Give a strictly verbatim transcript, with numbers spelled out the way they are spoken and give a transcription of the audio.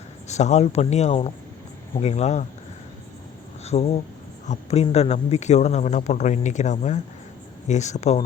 Solve பண்ணி ஆகணும். ஓகேங்களா? ஸோ அப்படின்ற நம்பிக்கையோடு நாம் என்ன பண்ணுறோம், இன்றைக்கி நாம் ஏசப்பாவை.